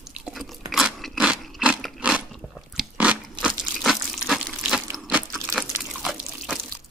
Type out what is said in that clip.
(no speech)